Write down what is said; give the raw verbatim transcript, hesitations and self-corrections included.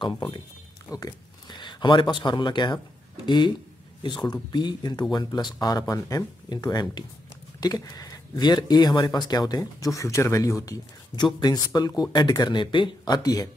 Compounding. Okay, हमारे पास formula क्या है? A is equal to P into one plus R upon M into M T, ठीक है। Where ए हमारे पास क्या होते हैं, जो फ्यूचर वैल्यू होती है जो प्रिंसिपल को ऐड करने पे आती है।